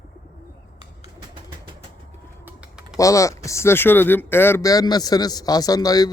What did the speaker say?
Valla size şöyle diyeyim. Eğer beğenmezseniz Hasan dayı.